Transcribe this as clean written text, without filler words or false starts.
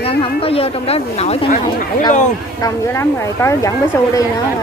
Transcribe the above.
Ngân không có vô trong đó nổi cả nhà. Đông, đông dữ lắm rồi, có dẫn bé Su đi nữa.